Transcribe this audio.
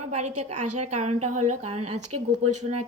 আমার বাড়িতে আসার কারণটা হলো, কারণ আজকে গোপাল সোনার।